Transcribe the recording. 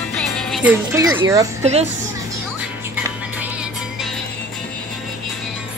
Here, just put your ear up to this.